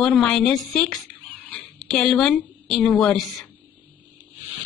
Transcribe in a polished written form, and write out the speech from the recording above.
-6 Kelvin inverse.